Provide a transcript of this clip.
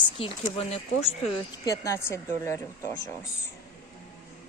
Скільки вони коштують? 15 доларів теж ось.